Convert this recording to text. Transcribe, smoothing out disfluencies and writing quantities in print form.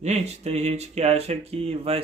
Gente, tem gente que acha que vai